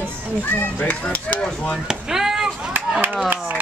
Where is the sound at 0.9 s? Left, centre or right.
Left.